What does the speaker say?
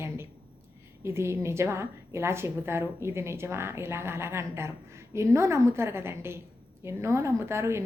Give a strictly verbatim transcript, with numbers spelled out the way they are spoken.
అండి. ఇది నిజమా ఇలా చెబుతారు, ఇది నిజమా ఇలాగ అలాగ అంటారు. ఎన్నో నమ్ముతారు కదండి, ఎన్నో నమ్ముతారు.